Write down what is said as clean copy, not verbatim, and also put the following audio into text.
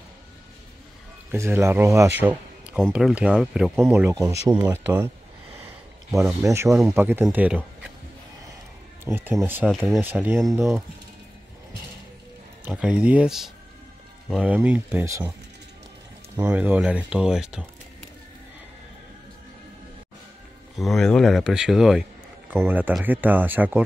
Ese es el arroz gallo. Compré la última vez, pero cómo lo consumo esto, ¿eh? Bueno, me voy a llevar un paquete entero. Este me sale, termina saliendo. Acá hay 10. 9.000 pesos. 9 dólares todo esto. 9 dólares a precio de hoy. Como la tarjeta ya corta.